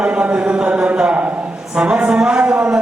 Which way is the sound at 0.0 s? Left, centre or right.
Right.